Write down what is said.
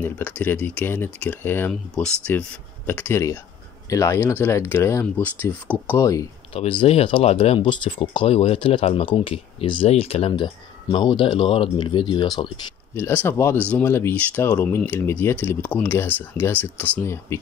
البكتيريا دي كانت gram positive bacteria. العينة طلعت gram positive cocci. طب إزاي هي طالعة gram positive cocci وهي طلعت على ال MacConkey؟ إزاي الكلام ده؟ ما هو ده الغرض من الفيديو يا صديقي. للأسف بعض الزملاء بيشتغلوا من الميديات اللي بتكون جاهزة التصنيع.